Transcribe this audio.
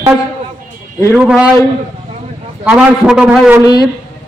হিরু ভাই, আমার ছোট ভাই অলিদ।